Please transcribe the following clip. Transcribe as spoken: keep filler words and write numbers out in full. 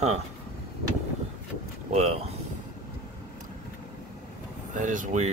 Huh. Well, that is weird.